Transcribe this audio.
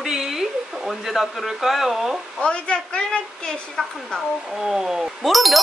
우리 언제 다 끓을까요? 이제 끓기 시작한다. 물은 몇